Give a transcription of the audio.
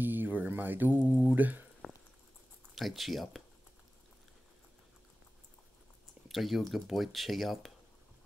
Beaver, my dude. Hi, Chiup. Are you a good boy, Chiup?